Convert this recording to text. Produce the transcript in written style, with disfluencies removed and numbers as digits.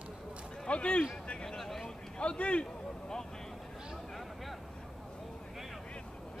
¡Auti! ¡Auti!